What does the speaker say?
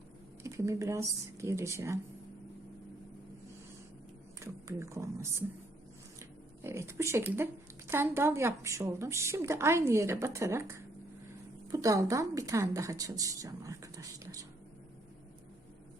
İpimi biraz gereceğim. Çok büyük olmasın. Evet, bu şekilde bir tane dal yapmış oldum. Şimdi aynı yere batarak bu daldan bir tane daha çalışacağım arkadaşlar.